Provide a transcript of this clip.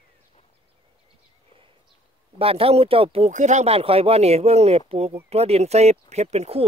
บ้านทางหมู่เจ้าปลูกคือทางบ้านข่อยบ่นี่ เบิ่งนี่ ปลูกถั่วดินใส่เฮ็ดเป็นคู